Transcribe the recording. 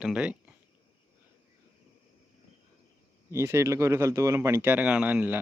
ഈ സൈഡിലൊക്കെ ഒരു സ്ഥലത്ത് പോലും പണിക്കാരെ കാണാനില്ല.